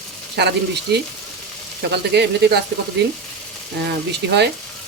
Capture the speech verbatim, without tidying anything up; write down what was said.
সারাদিন বৃষ্টি সকাল থেকে, এমনিতেই তো আজকে কতদিন বৃষ্টি হয়।